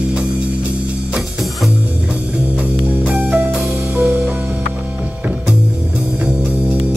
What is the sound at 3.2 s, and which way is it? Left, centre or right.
Music, centre.